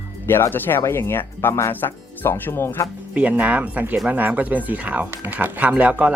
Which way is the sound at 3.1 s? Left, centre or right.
Right.